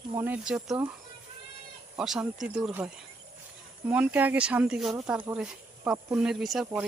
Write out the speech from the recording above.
মনের যত অশান্তি দূর হয়। মনকে আগে শান্তি করো, তারপরে পাপ পুণ্যের বিচার পরে।